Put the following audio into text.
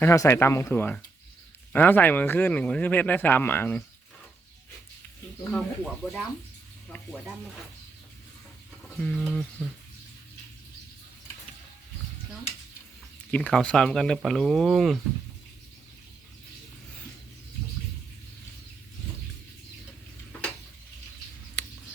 ถ้าเราใส่ตำบักถั่ว ถ้าเราใส่มื้อคืนนี่ มันคือเผ็ดได้สามหมากนี่ ข้าวขั่วบ่ดำ ข้าวขั่วดำมาก่อน เนาะ กินข้าวซ้ำกันเด้อป้าลุง